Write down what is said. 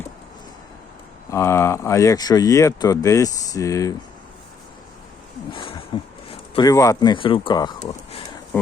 А якщо є, то десь в приватних руках.